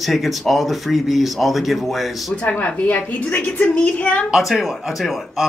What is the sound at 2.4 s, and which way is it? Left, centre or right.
A woman's voice, left.